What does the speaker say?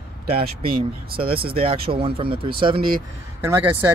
dash beam. So this is the actual one from the 370. And like I said,